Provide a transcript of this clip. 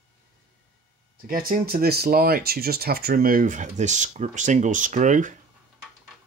To get into this light, you just have to remove this single screw.